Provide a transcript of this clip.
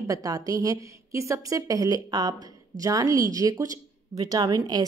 बताते हैं कि सबसे पहले आप जान लीजिए कुछ विटामिन।